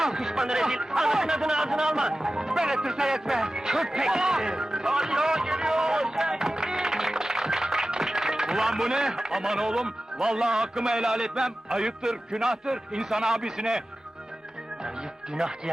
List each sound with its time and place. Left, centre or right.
0.0 s speech: centre
5.7 s a sound: centre
6.1 s run: centre
6.7 s music: centre
8.0 s speech: centre
14.8 s music: centre